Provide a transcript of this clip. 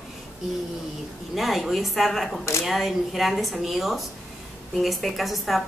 Y nada, y voy a estar acompañada de mis grandes amigos. En este caso está